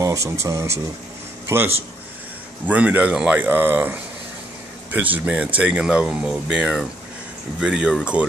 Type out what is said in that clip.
Off sometimes. So, plus, Remy doesn't like pictures being taken of him or being video recorded.